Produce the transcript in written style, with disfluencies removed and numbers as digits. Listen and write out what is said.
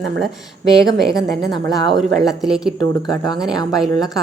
നമ്മൾ വേഗം വേഗം തന്നെ നമ്മൾ ആ ഒരു വെള്ളത്തിലേക്ക് ഇട്ട് കൊടുക്കുക കേട്ടോ. അങ്ങനെ ആകുമ്പോൾ അതിലുള്ള